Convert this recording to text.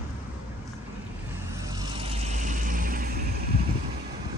(no speech)